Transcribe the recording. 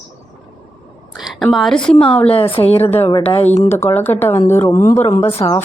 நம்ம அரிசி மாவில் செய்கிறத விட இந்த கொழுக்கட்டை வந்து ரொம்ப ரொம்ப.